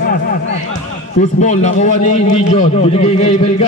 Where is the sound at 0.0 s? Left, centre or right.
Left.